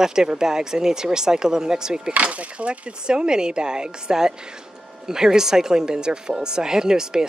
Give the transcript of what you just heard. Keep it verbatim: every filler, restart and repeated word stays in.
Leftover bags. I need to recycle them next week because I collected so many bags that my recycling bins are full, so I have no space.